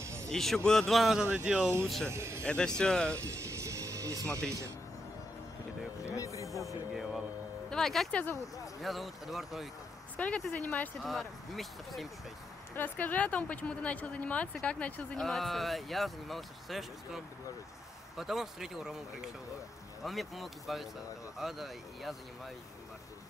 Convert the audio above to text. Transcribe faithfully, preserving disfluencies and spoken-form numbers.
Еще года два назад я делал лучше. Это все не смотрите. Передаю привет Сергею Лалаку. Давай, как тебя зовут? Меня зовут Эдуард Новиков. Сколько ты занимаешься жимбаром? А, месяцев семь-шесть. Расскажи о том, почему ты начал заниматься, как начал заниматься. А, я занимался в Сэшевском, потом встретил Рому Грачева. Он мне помог избавиться от этого ада, и я занимаюсь жимбаром.